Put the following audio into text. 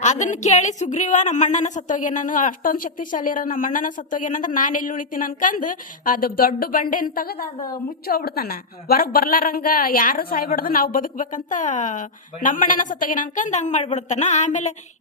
ಅದನ್ನ ಕೇಳಿ ಸುಗ್ರೀವ ನಮ್ಮ ಅಣ್ಣನ ಸತ್ತೋಗ್ಯಾನ, ನಾನು ಅಷ್ಟೊಂದ್ ಶಕ್ತಿಶಾಲಿ ಇರೋ ನಮ್ಮ ಅಣ್ಣನ ಸತ್ತೋಗ್ಯಾನಂದ್ರ ನಾನ್ ಎಲ್ಲಿ ಉಳಿತೀನಿ ಅನ್ಕಂದ್ ಅದು ದೊಡ್ಡ ಬಂಡೆನ್ ತೆಗದ್ ಅದು ಮುಚ್ಚೋಗ್ಬಿಡ್ತಾನ. ಹೊರಗ್ ಬರ್ಲಾರಂಗ ಯಾರು ಸಾಯ್ಬಾರ್ದು, ನಾವು ಬದುಕ್ಬೇಕಂತ ನಮ್ಮಣ್ಣನ ಸತ್ತೋಗ್ಯಾನ ಅನ್ಕಂದ್ ಹಂಗ್ ಮಾಡ್ಬಿಡ್ತಾನ. ಆಮೇಲೆ.